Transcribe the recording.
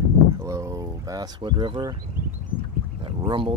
Hello, Basswood River. That rumble.